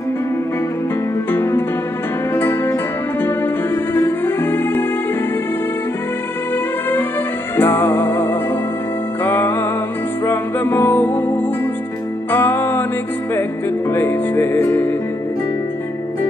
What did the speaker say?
Love comes from the most unexpected places.